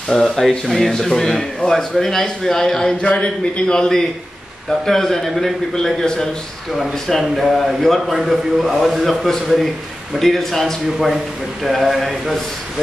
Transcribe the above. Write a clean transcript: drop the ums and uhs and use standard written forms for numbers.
IHMA and the program? Oh, it's very nice. I enjoyed it meeting all the doctors and eminent people like yourselves to understand your point of view. Ours is of course a very material science viewpoint, but it was